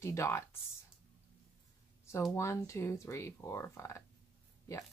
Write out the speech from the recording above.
dots. So 1, 2, 3, 4, 5. Yeah.